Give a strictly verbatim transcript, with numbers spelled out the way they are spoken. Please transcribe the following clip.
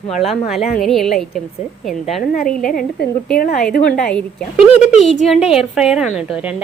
വള, മാല അങ്ങനെയുള്ള ഐറ്റംസ്. എന്താണെന്ന് അറിയില്ല, രണ്ട് പെൺകുട്ടികളായതുകൊണ്ടായിരിക്കാം. പിന്നെ ഇത് പീജിയോന്റെ എയർ ഫ്രയർ ആണ് കേട്ടോ.